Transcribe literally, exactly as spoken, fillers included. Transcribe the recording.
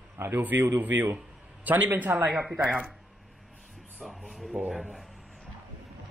อ่าดูวิวดูวิวชั้นนี้เป็นชั้นอะไรครับพี่ไก่ครับ สอง โอ้